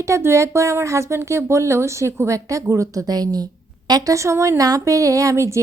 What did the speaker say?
এটা দু একবার আমার হাজব্যান্ডকে বললেও সে খুব একটা গুরুত্ব দেয়নি। একটা সময় না পেরে আমি।